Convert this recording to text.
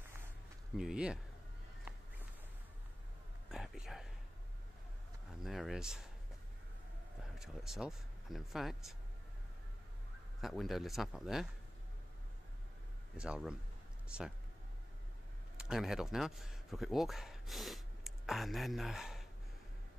New Year. There we go. And there is the hotel itself. And in fact, that window lit up up there is our room. So I'm going to head off now for a quick walk, and then